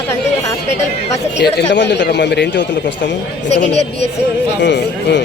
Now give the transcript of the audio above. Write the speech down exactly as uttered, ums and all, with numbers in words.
మాకంటూ హాస్పిటల్ వసతి కూడా. ఎంతమంది ఉంటారమ్మా? మీరు ఏం చదువుతున్నారు ప్రస్తుతం? Second year B S C. ఉమ్, ఉమ్.